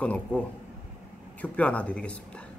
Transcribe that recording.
건 없고 큐뼈 하나 드리겠습니다.